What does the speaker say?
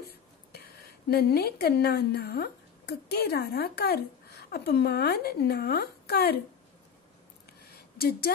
नन्ने कन्ना ना, कक्के रारा कर, अपमान ना कर। जज्जा।